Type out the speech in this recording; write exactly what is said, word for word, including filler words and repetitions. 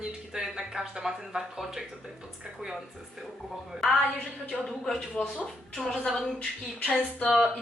To jednak każda ma ten warkoczyk tutaj podskakujący z tyłu głowy. A jeżeli chodzi o długość włosów, czy może zawodniczki często